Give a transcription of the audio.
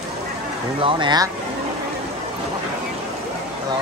Buồn lo nè.